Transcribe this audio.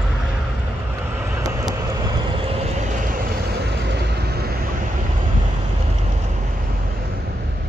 (no speech)